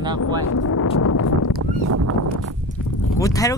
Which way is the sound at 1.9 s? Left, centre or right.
Right.